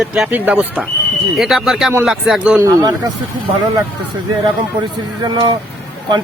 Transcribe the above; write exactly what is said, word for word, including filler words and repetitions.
Traffic ব্যবস্থা, এটা আপনার কেমন লাগছে একজন? আমার কাছে খুব ভালো লাগতেছে যে এরকম পরিস্থিতির জন্য।